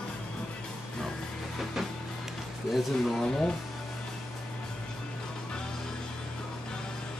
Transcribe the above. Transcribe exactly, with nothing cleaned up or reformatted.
No. There's a normal.